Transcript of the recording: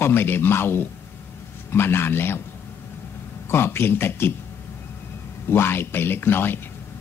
ก็ไม่ได้เมา มานานแล้ว ก็เพียงแต่จิบ ไวน์ไปเล็กน้อย